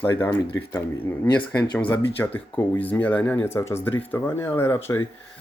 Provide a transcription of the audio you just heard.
Slajdami, driftami. No, nie z chęcią zabicia tych kół i zmielenia, nie cały czas driftowania, ale raczej